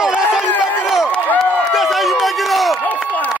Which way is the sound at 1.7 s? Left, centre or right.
Centre.